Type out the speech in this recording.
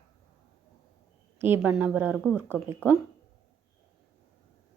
ಈ ಬಣ್ಣ ಬರೋವರೆಗೂ ಹುರ್ಕೋಬೇಕು.